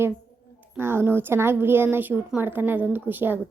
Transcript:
ಅವನು ಚೆನ್ನಾಗಿ ವಿಡಿಯೋನ ಶೂಟ್ ಮಾಡ್ತಾನೆ, ಅದೊಂದು ಖುಷಿ ಆಗುತ್ತೆ.